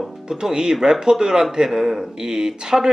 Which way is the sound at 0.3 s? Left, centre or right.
Centre.